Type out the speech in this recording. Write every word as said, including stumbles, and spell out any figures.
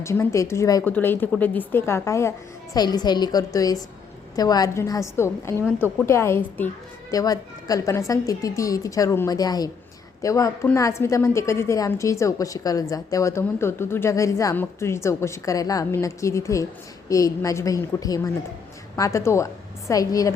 आजी म्हणते, तुझी बायको तुला इथे कुठे दिसते का? काय सायली सायली करतोयस? तेव्हा अर्जुन हसतो आणि म्हणतो, कुठे आहेस ती? तेव्हा कल्पना सांगते, ती ती तिच्या रूममध्ये आहे. तेव्हा पुन्हा अस्मिता म्हणते, कधीतरी आमचीही चौकशी करत जा. तेव्हा तो म्हणतो, तू तुझ्या घरी जा, मग तुझी चौकशी करायला मी नक्की तिथे येईल, माझी बहीण कुठे आहे म्हणत. मग आता तो सायलीला.